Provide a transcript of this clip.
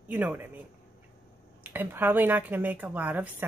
You know what I mean. I'm probably not going to make a lot of